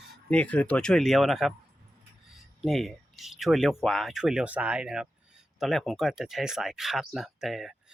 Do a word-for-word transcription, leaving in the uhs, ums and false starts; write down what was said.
นี่คือตัวช่วยเลี้ยวนะครับ นี่ช่วยเลี้ยวขวาช่วยเลี้ยวซ้ายนะครับ ตอนแรกผมก็จะใช้สายคลัตช์นะ แต่